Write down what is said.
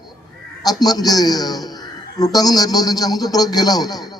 म्हणजे लोटांगण घातलं होतं, त्यांच्या अंगातून तो ट्रक गेला होता.